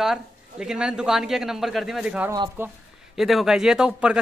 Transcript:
यार, लेकिन मैंने दुकान की एक नंबर कर दी, मैं दिखा रहा हूँ आपको। ये देखो गाइस, ये तो ऊपर का।